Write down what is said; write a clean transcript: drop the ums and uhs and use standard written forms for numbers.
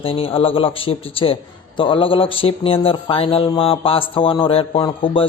તેની અલગ અલગ શિફ્ટ છે, તો અલગ અલગ શિફ્ટની અંદર ફાઇનલમાં પાસ થવાનો રેટ પણ ખૂબ જ.